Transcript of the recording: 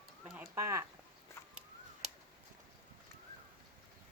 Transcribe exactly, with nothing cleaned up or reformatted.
ไปให้ป้า